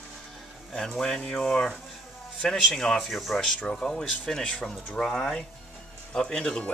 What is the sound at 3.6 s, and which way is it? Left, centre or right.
Speech, centre.